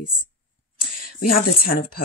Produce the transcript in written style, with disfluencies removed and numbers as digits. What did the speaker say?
We have the Ten of